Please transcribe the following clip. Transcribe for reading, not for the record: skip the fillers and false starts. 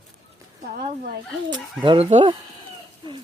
বাবা বলছে। ধরো তো।